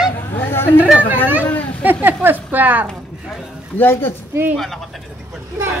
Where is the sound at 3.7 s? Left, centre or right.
Left.